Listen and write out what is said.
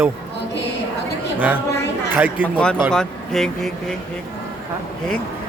โอเคเอาตะเกียบ นะ วางไว้ค่ะ ใครกินหมดก่อน มังกรเพลงเพลงเพลงเพลงเพลง